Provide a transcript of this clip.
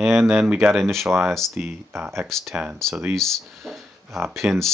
And then we got to initialize the X10. So these pins